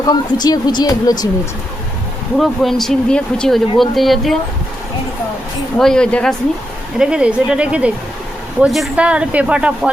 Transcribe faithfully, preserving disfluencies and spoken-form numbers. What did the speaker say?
এরকম খুঁচিয়ে খুঁচিয়ে এগুলো ছিঁড়েছে, পুরো পেন্সিল দিয়ে খুঁচিয়ে খুঁচিয়ে বলতে যেতে ওই ওই দেখাসনি, রেখে দে, সেটা রেখে দে, প্রজেক্টটা আর পেপারটা।